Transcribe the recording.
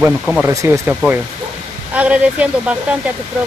Bueno, ¿cómo recibe este apoyo? Agradeciendo bastante a tu programa.